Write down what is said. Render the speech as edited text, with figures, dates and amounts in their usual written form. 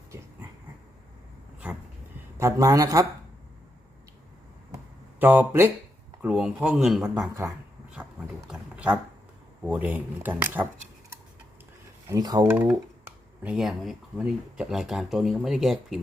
7นะครับ ถัดมานะครับ จอบเล็กหลวงพ่อเงินวัดบางคลานนะครับ มาดูกันนะครับ บัวแดงเหมือนกันนะครับ อันนี้เขา ได้แยกไหมเนี่ยเขาไม่ได้รายการตัวนี้เขาไม่ได้แยกพิมพ์